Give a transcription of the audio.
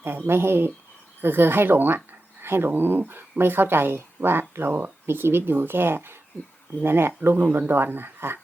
ไม่ให้คือให้หลงอ่ะ ให้หลงไม่เข้าใจว่าเรามีชีวิตอยู่แค่ นั่นแหละลุ่มลุ่มดอนดอนๆนะคะ